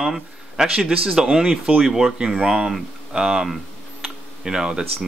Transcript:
Actually, this is the only fully working ROM, you know, that's